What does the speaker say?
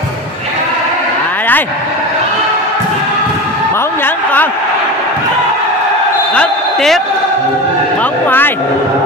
Đây đây. Bóng vẫn còn. Rất tiếc. Bóng ngoài.